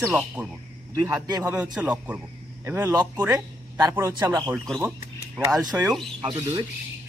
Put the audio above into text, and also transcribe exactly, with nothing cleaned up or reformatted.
Lock করব। দুই হাত দিয়ে এভাবে হচ্ছে লক করব। এভাবে লক করে তারপরে হচ্ছে আমরা হোল্ড করব। I'll show you how to do it.